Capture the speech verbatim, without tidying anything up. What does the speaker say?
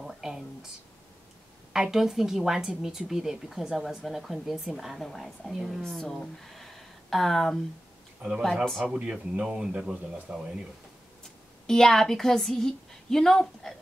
And I don't think he wanted me to be there because I was gonna convince him otherwise. Either way. So, um, Otherwise, how, how would you have known that was the last hour anyway? Yeah, because he, he you know.